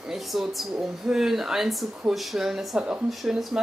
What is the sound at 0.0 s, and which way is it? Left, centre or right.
Speech, centre.